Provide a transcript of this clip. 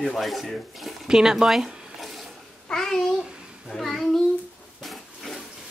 He likes you. Peanut boy. Bye. Bunny.